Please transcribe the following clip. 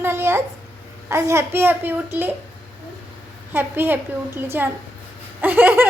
आली आज. आज हॅपी हॅपी उठली, हॅपी हॅपी उठली छान.